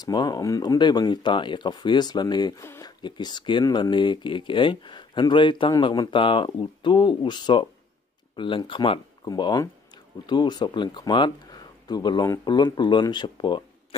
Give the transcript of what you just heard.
Mo om dei bangita ya ka face lane ya ki skin lane ki ki henry tang nak menta utu usok peleng khmat kumbaong utu usok peleng khmat tu belong pelon pelon sepo.